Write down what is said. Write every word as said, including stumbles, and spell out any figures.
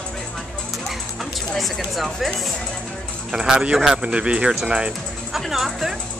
I'm Teresa Gonzalez. And how do you happen to be here tonight? I'm an author.